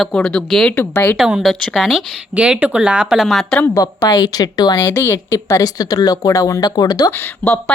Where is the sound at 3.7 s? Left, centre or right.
Left.